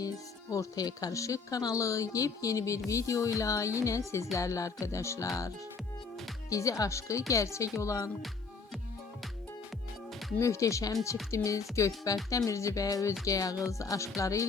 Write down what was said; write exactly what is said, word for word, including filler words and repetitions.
Ortaya Karışık kanalı yepyeni bir videoyla yine sizlerle arkadaşlar. Dizi aşkı gerçek olan muhteşem çiftimiz Gökberk Demirci ve Özge Yağız aşklarıyla